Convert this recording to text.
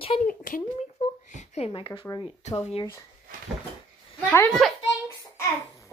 Can you make full? I played Minecraft for 12 years. Minecraft thanks.